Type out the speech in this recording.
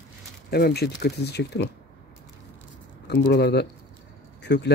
Hemen bir şey dikkatinizi çekti mi? Bakın buralarda kökler.